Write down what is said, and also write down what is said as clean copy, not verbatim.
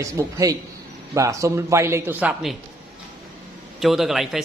Facebook page បាទសូមវាយលេខទូរស័ព្ទនេះចូលទៅកន្លែង។